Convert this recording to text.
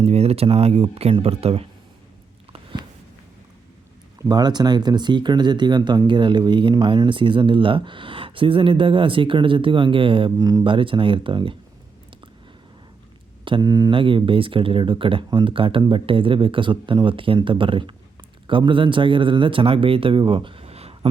ಅಂದರೆ ಚೆನ್ನಾಗಿ ಉಬ್ಕೊಂಡು ಬರ್ತವೆ. ಭಾಳ ಚೆನ್ನಾಗಿರ್ತದೆ. ಸೀಕರ್ಣಿ ಜೊತೆಗಂತೂ ಹಂಗಿರಲ್ಲ ಇವು. ಈಗಿನ ಮಾವಿನ ಹಣ್ಣು ಸೀಸನ್ ಇಲ್ಲ, ಸೀಸನ್ ಇದ್ದಾಗ ಸೀಕರ್ಣಿ ಜೊತೆಗೂ ಹಂಗೆ ಭಾರಿ ಚೆನ್ನಾಗಿರ್ತವೆ. ಹಂಗೆ ಚೆನ್ನಾಗಿ ಬೇಯಿಸ್ಕೊಳ್ರಿ ಎರಡು ಕಡೆ. ಒಂದು ಕಾಟನ್ ಬಟ್ಟೆ ಇದ್ದರೆ ಬೇಕಾ ಸುತ್ತಲೂ ಒತ್ಕೊಂತ ಬರ್ರಿ. ಕಬ್ಬಣದಂಚಾಗಿರೋದ್ರಿಂದ ಚೆನ್ನಾಗಿ ಬೇಯ್ತವೆ ಇವು.